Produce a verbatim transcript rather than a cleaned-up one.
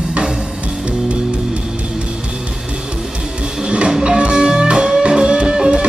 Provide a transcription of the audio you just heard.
(no speech)